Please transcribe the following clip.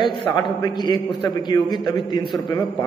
60 रुपए की एक पुस्तक बिकी होगी तभी 300 रुपए में।